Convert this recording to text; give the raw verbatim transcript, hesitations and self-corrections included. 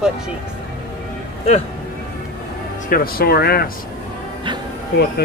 Butt cheeks. Yeah. He's got a sore ass. Poor thing.